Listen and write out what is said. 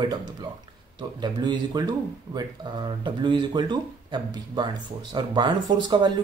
Weight of the block. तो W is equal to weight, W is equal to FB, buoyant force. और buoyant force का value.